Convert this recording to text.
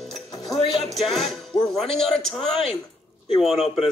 Hurry up, Dad. We're running out of time. He won't open his